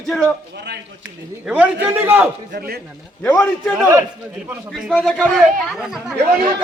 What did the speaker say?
ఇచ్చారు? ఎవరిచ్చిండు నీకు? ఎవరిచ్చిండు? క్రిస్మస్ ఎక్కడి? ఎవరు?